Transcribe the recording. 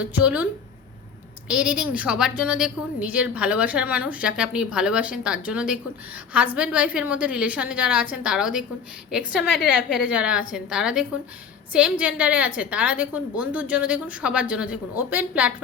চলুন, এই রিডিং সবার জন্য দেখুন, নিজের ভালোবাসার মানুষ যাকে আপনি ভালোবাসেন তার জন্য দেখুন, হাজব্যান্ড ওয়াইফের মধ্যে রিলেশনে যারা আছেন তারাও দেখুন, এক্সট্রা ম্যারিটাল অ্যাফেয়ারে যারা আছেন তারা দেখুন, সেম জেন্ডারে আছে তারা দেখুন, বন্ধুর জন্য দেখুন, সবার জন্য দেখুন। Open platform.